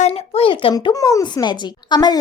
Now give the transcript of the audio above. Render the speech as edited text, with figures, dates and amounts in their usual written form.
Welcome to Mom's Magic. আমার।